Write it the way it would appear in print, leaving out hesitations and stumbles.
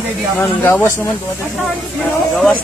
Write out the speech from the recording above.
Man, gawas naman. Gawas.